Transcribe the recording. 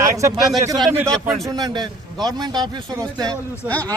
మా దగ్గర అన్ని డాక్యుమెంట్స్ ఉండండి. గవర్నమెంట్ ఆఫీసర్ వస్తే.